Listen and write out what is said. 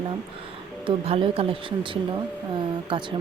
তো ভালোই কালেকশন ছিল কাঁচের।